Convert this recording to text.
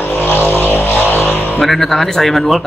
Menandatangani saya Manual.